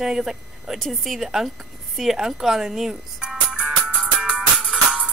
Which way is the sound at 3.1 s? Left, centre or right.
Right.